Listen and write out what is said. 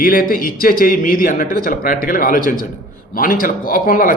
వీలైతే ఇచ్చే చేయి మీది అన్నట్టుగా చాలా ప్రాక్టికల్గా ఆలోచించండి. మార్నింగ్ చాలా కోపంలో అలా.